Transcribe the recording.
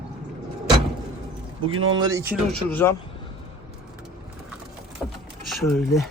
Bugün onları ikili uçuracağım. Şöyle.